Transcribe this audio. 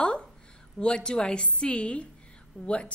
What do I see? What